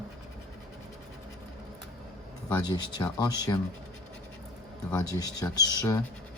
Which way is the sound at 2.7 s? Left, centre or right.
Centre.